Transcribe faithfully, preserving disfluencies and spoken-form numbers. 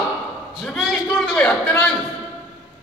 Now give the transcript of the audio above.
自分一人ではやってないんです。